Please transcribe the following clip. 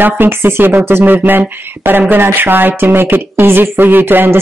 Nothing sissy about this movement, but I'm gonna try to make it easy for you to understand.